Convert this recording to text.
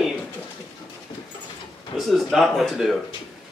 This is not what to do.